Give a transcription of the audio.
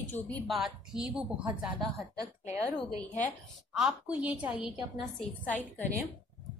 जो भी बात थी वो बहुत ज़्यादा हद तक क्लियर हो गई है। आपको ये चाहिए कि अपना सेफ साइड करें।